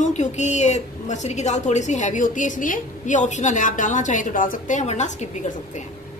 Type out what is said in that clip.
हूँ क्योंकि ये मसूरी की दाल थोड़ी सी हैवी होती है, इसलिए ये ऑप्शनल है, आप डालना चाहें तो डाल सकते हैं, वरना स्किप भी कर सकते हैं।